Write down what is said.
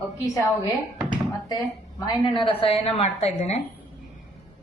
ಅಕ್ಕಿ ಶಾವಿಗೆ ಮತ್ತು ಮಾವಿನಹಣ್ಣು ರಸಾಯನ ಮಾಡ್ತಾ ಇದ್ದೇನೆ.